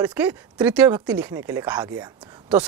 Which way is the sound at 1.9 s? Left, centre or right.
Centre.